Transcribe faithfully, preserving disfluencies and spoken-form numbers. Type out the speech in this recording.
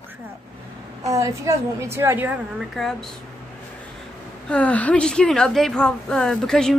Crap. Uh, if you guys want me to, I do have a hermit crabs. Uh, let me just give you an update, prob uh, because you.